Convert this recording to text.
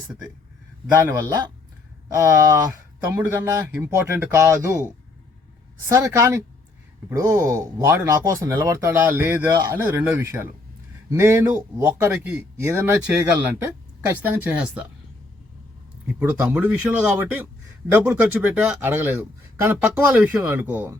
పరిస్థితి. దానివల్ల తమ్ముడి కన్నా ఇంపార్టెంట్ కాదు. సరే, కానీ ఇప్పుడు వాడు నా కోసం నిలబడతాడా లేదా అనేది రెండో విషయాలు. నేను ఒక్కరికి ఏదైనా చేయగలనంటే ఖచ్చితంగా చేసేస్తా. ఇప్పుడు తమ్ముడి విషయంలో కాబట్టి డబ్బులు ఖర్చు పెట్టా, అడగలేదు. కానీ పక్క వాళ్ళ విషయంలో అనుకో.